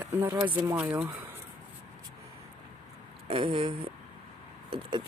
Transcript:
Наразі маю.